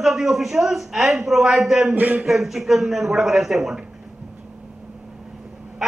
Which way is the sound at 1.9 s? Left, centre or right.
Right.